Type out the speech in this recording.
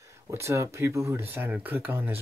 What's up, people who decided to click on this